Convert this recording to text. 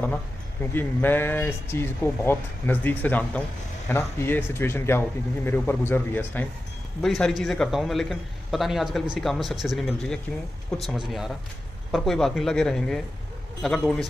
पड़ना, क्योंकि मैं इस चीज़ को बहुत नज़दीक से जानता हूँ, है ना, कि ये सिचुएशन क्या होती है, क्योंकि मेरे ऊपर गुजर रही है इस टाइम। बड़ी सारी चीज़ें करता हूँ मैं, लेकिन पता नहीं आजकल किसी काम में सक्सेस नहीं मिल रही है, क्यों, कुछ समझ नहीं आ रहा। पर कोई बात नहीं, लगे रहेंगे। अगर दौड़ नहीं।